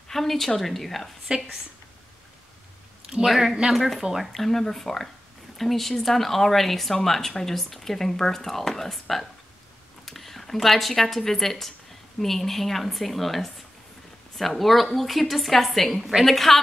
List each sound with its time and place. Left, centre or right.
0.1 s a woman's voice: centre
1.2 s a woman's voice: centre
3.3 s a woman's voice: centre
4.0 s speech: centre
4.3 s a woman's voice: centre